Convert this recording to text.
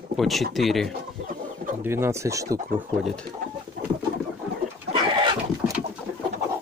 По 4. 12 штук выходит.